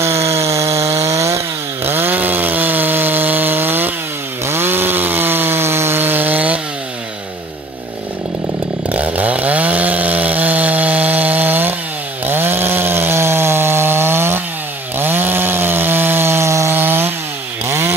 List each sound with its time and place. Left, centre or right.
0.0 s chainsaw: right
1.9 s chainsaw: right
8.8 s chainsaw: right
16.7 s chainsaw: right